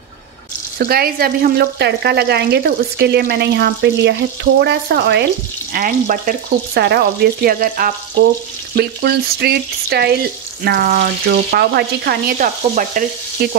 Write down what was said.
So guys, अभी हम लोग तड़का लगाएंगे, तो उसके लिए मैंने यहाँ पे लिया है थोड़ा सा oil and butter खूब सारा। ऑब्वियसली अगर आपको बिल्कुल स्ट्रीट स्टाइल जो पाव भाजी खानी है तो आपको बटर की।